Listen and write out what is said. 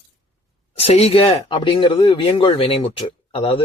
செய்க அப்படிங்கிறது வியங்கோள் வினைமுற்று. அதாவது